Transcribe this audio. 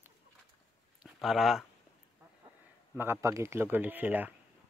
Para makapag-itlog ulit sila.